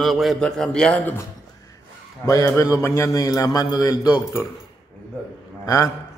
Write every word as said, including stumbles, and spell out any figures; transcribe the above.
No lo voy a estar cambiando. Vaya a verlo mañana en la mano del doctor. ¿Ah?